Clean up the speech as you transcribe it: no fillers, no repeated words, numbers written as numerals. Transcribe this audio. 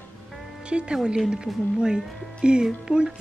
Você está olhando pra mamãe? E bom.